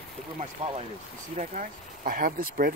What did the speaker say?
Look where my spotlight is. You see that, guys? I have this bread.